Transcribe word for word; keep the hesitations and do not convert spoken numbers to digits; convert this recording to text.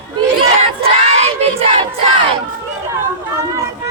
বিচার চাই, বিচার চাই।